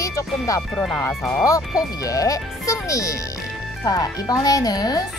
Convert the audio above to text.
조금 더 앞으로 나와서 포비의 승리. 자, 이번에는.